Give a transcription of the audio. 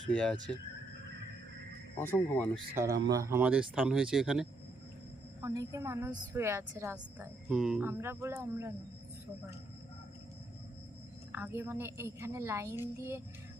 শুয়ে আছে অসংখ্য মানুষ। আর আমরা, আমাদের স্থান হয়েছে এখানে। অনেকে মানুষ শুয়ে আছে রাস্তায়। আমরা বলে আমরা নয়, সবাই। আগে মানে এইখানে লাইন দিয়ে।